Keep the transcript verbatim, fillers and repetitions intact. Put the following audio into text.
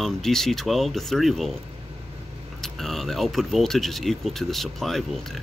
D C twelve to thirty volt. Uh, the output voltage is equal to the supply voltage.